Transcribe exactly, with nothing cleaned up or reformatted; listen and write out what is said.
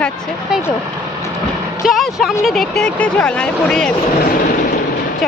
খাচ্ছে, তাই তো? চল সামনে দেখতে দেখতে চল, নাহলে পড়ে যাবি। চল।